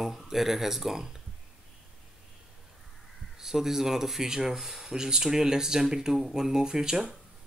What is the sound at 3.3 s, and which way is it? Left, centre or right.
Speech, centre.